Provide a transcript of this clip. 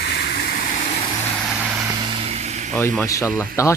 Ay maşallah. Daha